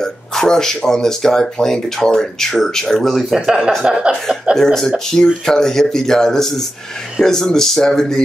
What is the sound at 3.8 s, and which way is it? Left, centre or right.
Speech, centre.